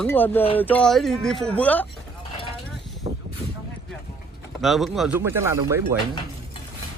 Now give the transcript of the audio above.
Còn cho ấy đi phụ bữa. Vâng, Vững mà Dũng mà chắc làm được mấy buổi nữa.